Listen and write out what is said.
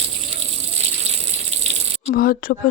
ভদ্র।